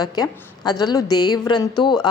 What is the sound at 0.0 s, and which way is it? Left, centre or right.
A woman's voice, centre.